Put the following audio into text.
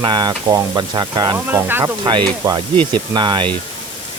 นากองบัญชาการกองทัพไทยกว่า 20 นาย